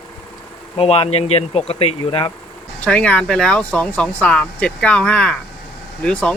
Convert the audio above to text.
เมื่อวานยังเย็นปกติอยู่นะครับ ใช้งานไปแล้ว 223795 หรือ